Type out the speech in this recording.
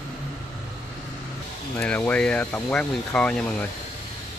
Này là quay tổng quát nguyên kho nha mọi người.